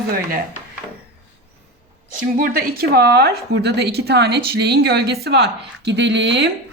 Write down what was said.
Öyle. Şimdi burada 2 var. Burada da 2 tane çileğin gölgesi var. Gidelim.